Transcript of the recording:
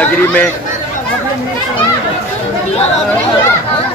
नगरी में।